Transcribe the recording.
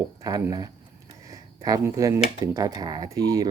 6 ท่านนะ ถ้าเพื่อนๆนึกถึงคาถาที่